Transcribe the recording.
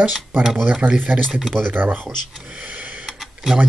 para poder realizar este tipo de trabajos. La